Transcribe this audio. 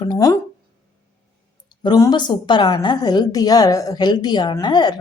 ரொம்ப சூப்பரான ஹெல்த்தியான.